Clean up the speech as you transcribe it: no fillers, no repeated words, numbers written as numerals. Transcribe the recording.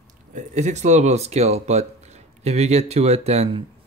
It takes a little bit of skill, but if you get to it, then